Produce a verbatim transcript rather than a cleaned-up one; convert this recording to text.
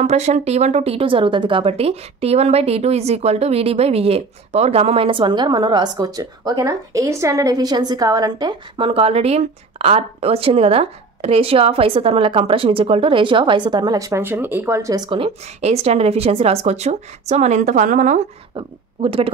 Compression T one to T two జరుగుతుంది కాబట్టి T one by T two is equal to V D by V A power gamma minus వన్గా మనం రాసుకోవచ్చు, ఓకేనా? Air standard efficiency కావాలంటే మనకు already are వచ్చింది కదా, ratio of isothermal compression is equal to ratio of isothermal expansion equal చేసుకుని air standard efficiency రాసుకోవచ్చు. సో మనం ఇంత ఫార్ములా మనం గుర్తుపెట్టుకో.